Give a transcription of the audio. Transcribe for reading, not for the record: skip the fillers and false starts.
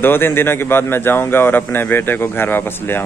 2-3 दिनों के बाद मैं जाऊंगा और अपने बेटे को घर वापस ले आऊँगा।